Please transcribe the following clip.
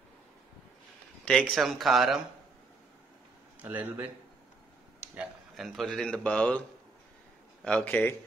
Take some kaaram, a little bit, yeah, and put it in the bowl. Okay.